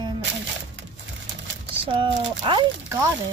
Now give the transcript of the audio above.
So I got it.